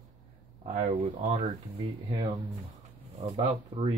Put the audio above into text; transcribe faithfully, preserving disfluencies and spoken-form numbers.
I was honored to meet him about three.